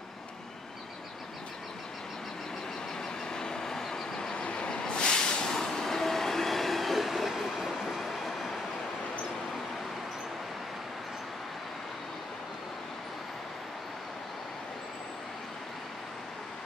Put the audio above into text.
(no speech)